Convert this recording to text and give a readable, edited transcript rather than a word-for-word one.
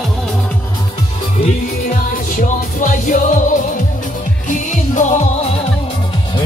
И о чем твое кино?